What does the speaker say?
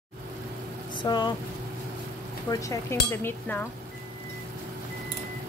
So we're checking the meat now.